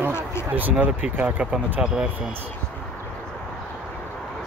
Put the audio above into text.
Oh, there's another peacock up on the top of that fence.